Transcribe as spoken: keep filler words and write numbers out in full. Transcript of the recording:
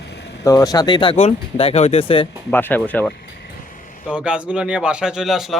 তো সাথেই থাকুন, দেখা হইতেছে বাসায় বসে আবার। তো গাছগুলো নিয়ে বাসায় চলে আসলাম।